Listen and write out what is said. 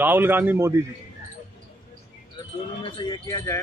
राहुल गांधी, मोदी जी। अगर दोनों में से ये किया जाए।